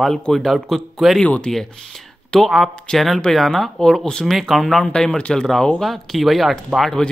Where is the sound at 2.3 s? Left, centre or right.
Centre.